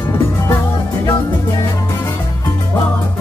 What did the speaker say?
Porque yo te quiero.